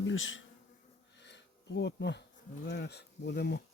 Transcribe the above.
Більш плотно. Зараз будемо.